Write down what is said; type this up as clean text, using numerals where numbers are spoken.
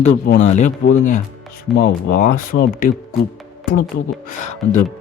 போனாலே போதுங்க, சும்மா வாசம் அப்படியே குப்புன்னு தூக்கும். அந்த.